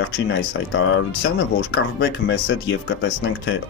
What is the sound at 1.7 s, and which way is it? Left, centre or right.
Speech, left.